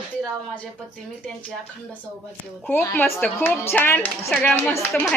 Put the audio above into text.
राव माझे पती, मी त्यांची अखंड सौभाग्यवती. खूप मस्त, खूप छान, सगळ्या मस्त.